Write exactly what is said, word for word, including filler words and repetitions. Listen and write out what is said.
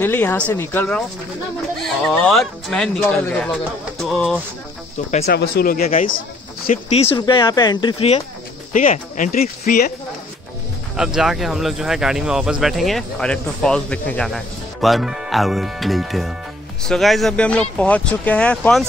Finally यहाँ से निकल रहा हूँ और मैं निकल गया। तो तो पैसा वसूल हो गया गाइस। सिर्फ तीस रुपया यहाँ पे एंट्री फ्री है, ठीक है, एंट्री फी है। अब जाके हम लोग जो है गाड़ी में वापस बैठेंगे और एक तो फॉल्स देखने जाना है। One hour later. So guys अभी हम लोग पहुंच चुके हैं। कौन?